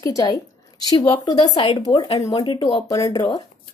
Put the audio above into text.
खिंचाई। She walked to the side board and wanted to open a drawer.